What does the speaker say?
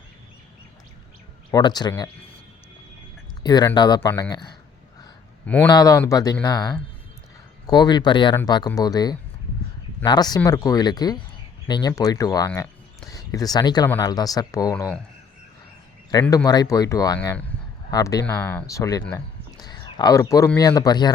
உடச்சிருங்க. இது ரெண்டாவதாக பண்ணுங்க. மூணாவதாக வந்து பார்த்திங்கன்னா கோவில் பரிகாரம்னு பார்க்கும்போது நரசிம்மர் கோவிலுக்கு நீங்கள் போயிட்டு வாங்க. இது சனிக்கிழமை நாள் தான் சார் போகணும், 2 முறை போயிட்டு வாங்க அப்படின்னு நான் சொல்லியிருந்தேன். அவர் பொறுமையாக அந்த பரிகாரம்.